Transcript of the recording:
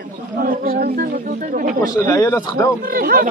واش العيالات خداو؟